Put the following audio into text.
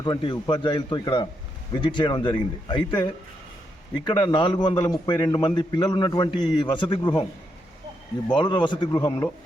ఉపాధ్యాయులతో ఇక్కడ విజిట్ చేయడం జరిగింది. అయితే ఇక్కడ 432 మంది పిల్లలు ఉన్నటువంటి ఈ వసతి గృహం, ఈ బాలుర వసతి గృహంలో.